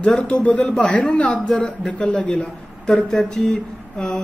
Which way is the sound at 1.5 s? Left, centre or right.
Centre.